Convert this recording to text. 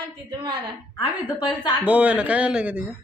तुम्हाला आम्ही दुपारी बोवायला काय आलं का तिच्या?